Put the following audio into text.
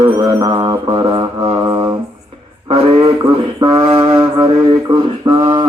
నాపరః. Hare Krishna Hare Krishna.